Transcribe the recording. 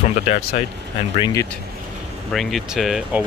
From the that side and bring it over.